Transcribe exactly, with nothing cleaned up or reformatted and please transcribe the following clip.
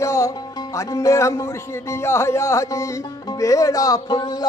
अज मेरा मुर्शिद आया जी बेड़ा फुल्ला।